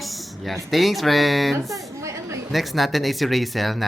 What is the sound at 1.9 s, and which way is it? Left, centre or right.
Chatter, right.